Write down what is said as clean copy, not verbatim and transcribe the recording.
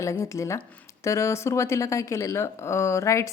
घेतलेला. तर सुरुवातीला काय केलेलं, राईट.